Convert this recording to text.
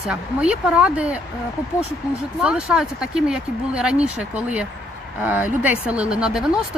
Мої поради по пошуку житла залишаються такими, як і були раніше, коли людей селили на 90.